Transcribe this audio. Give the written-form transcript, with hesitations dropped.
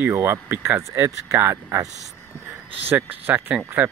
Up because it's got a 6-second clip.